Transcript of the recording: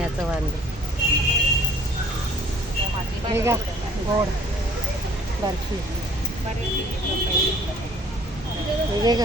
याचं वांदे. हे घ्या गोड बर्फी. हे.